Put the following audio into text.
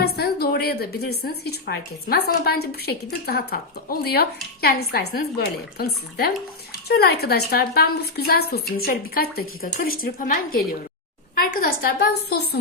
İsterseniz doğrayabilirsiniz, hiç fark etmez ama bence bu şekilde daha tatlı oluyor. Yani isterseniz böyle yapın siz de. Şöyle arkadaşlar, ben bu güzel sosumu şöyle birkaç dakika karıştırıp hemen geliyorum. Arkadaşlar, ben sosumu